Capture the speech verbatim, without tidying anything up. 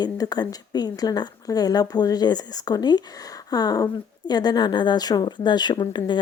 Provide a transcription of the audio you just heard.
ఎందుకని చెప్పి ఇంట్లో నార్మల్గా ఎలా పూజ చేసేసుకొని ఏదైనా అనాథాశ్రమం, వృద్ధాశ్రమం ఉంటుంది.